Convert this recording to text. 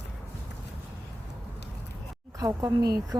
เขาก็มีเครื่อง